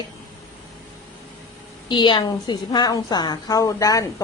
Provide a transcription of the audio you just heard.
เอียง 45 องศาเข้าด้าน